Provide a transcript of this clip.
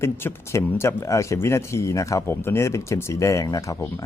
เป็นชุดเข็มจะเข็มวินาทีนะครับผมตัวนี้จะเป็นเข็มสีแดงนะครับผม